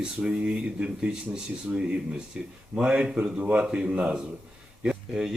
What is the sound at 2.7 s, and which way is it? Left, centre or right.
Speech, centre.